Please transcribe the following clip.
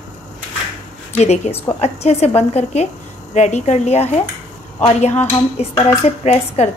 ये देखिए, इसको अच्छे से बंद करके रेडी कर लिया है। और यहाँ हम इस तरह से प्रेस करते